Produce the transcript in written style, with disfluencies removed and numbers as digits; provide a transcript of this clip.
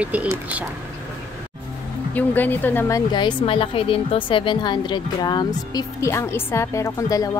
38 siya. Yung ganito naman guys, malaki din to, 700 grams. 50 ang isa, pero kung dalawa